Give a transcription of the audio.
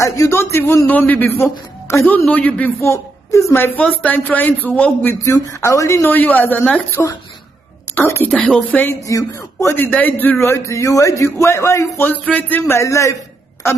You don't even know me before. I don't know you before. This is my first time trying to work with you. I only know you as an actor. How did I offend you? What did I do wrong to you? Why are you frustrating my life?